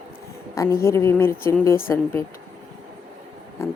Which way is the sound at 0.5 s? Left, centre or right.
Centre.